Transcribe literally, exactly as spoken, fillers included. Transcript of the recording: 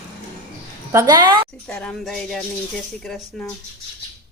Bhaga. Sitaram દાયરાની Jay Shri Krishna.